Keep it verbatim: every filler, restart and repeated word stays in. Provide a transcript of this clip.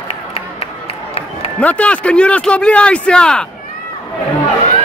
Наташка, не расслабляйся!